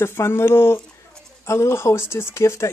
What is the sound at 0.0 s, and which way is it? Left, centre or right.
Speech, left.